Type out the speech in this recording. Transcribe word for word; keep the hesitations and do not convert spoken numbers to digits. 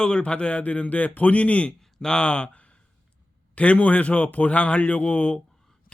받아야 되는데 본인이 나 데모해서 보상하려고.